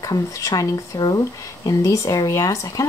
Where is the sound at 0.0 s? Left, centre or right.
Left.